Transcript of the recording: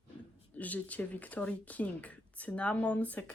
Życie Victorii King. Cynamon.